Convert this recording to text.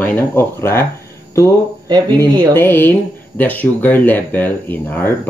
Kumain ng okra to Every meal. Maintain the sugar level in our